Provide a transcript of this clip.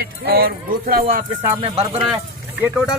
और दूसरा वो आपके सामने बरबरा है। ये टोटल।